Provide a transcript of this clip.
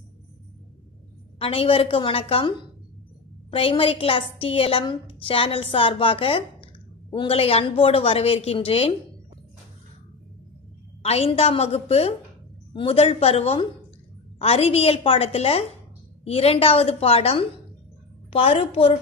அனைவருக்கும் வணக்கம். Primary class TLM channel சார்பாக உங்களை அன்போடு வரவேற்கின்றேன். ஐந்தாம் வகுப்பு முதல் பருவம் அறிவியல் பாடத்தில் இரண்டாவது பாடம்.